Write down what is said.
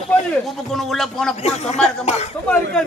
கூப்புக்குன்னு உள்ள போன பூனை சும்மா இருக்குமா? சும்மா இருக்காது.